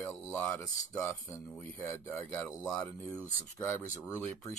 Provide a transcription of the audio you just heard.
A lot of stuff, and I got a lot of new subscribers. I really appreciate.